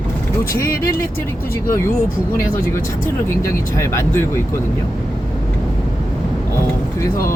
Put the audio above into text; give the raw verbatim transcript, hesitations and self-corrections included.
요 제일일렉트릭도 지금 요 부분에서 지금 차트를 굉장히 잘 만들고 있거든요. 어, 그래서.